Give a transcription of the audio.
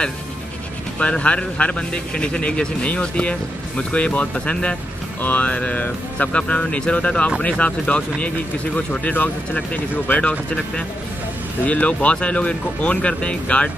पर हर बंदे की कंडीशन एक जैसी नहीं होती है। मुझको ये बहुत पसंद है और सबका अपना अपना नेचर होता है, तो आप अपने हिसाब से डॉग चुनिए कि किसी को छोटे डॉग्स अच्छे लगते हैं, किसी को बड़े डॉग्स अच्छे लगते हैं। तो ये लोग, बहुत सारे लोग इनको ओन करते हैं, गार्ड।